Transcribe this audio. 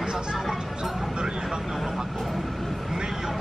서버 접속 경로를 일방적으로 바꿔 국내 이용.